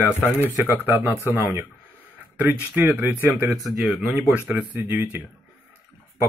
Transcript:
Остальные все как-то одна цена у них. 34, 37, 39, но не больше 39.